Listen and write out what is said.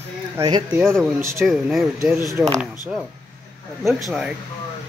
I hit the other ones too, and they were dead as doornails. So it looks like